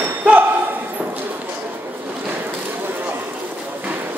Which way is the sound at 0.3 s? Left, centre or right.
Right.